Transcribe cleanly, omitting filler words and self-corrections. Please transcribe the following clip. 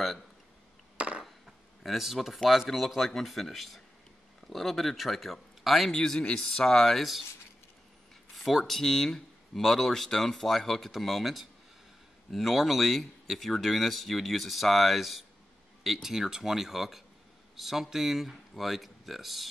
And this is what the fly is going to look like when finished. A little bit of trico. I am using a size 14 muddler stonefly hook at the moment. Normally, if you were doing this, you would use a size 18 or 20 hook. Something like this.